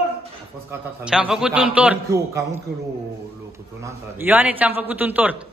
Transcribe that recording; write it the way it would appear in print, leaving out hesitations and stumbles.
A fost ca tatăl. Ți-am făcut un tort. Ca unchiul lui Cutuna, într-adevăr. Ioane, ți-am făcut un tort.